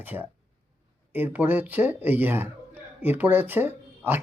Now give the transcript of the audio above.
আচ্ছা, এরপরে হচ্ছে এই যে, হ্যাঁ, এরপরে আছে।